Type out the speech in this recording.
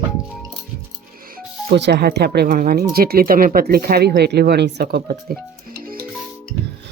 પોચા હાથે આપણે વણવાની. જેટલી તમે પતલી ખાવી હોય એટલી વણી શકો પતલી.